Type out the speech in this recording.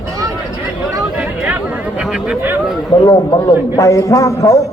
มันล่ม มันล่ม ไปทางเขา